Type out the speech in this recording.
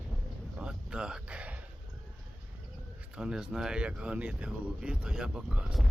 От так. Хто не знає, як гонити голубів, то я показую.